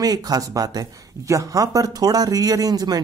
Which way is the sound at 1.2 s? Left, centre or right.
Right.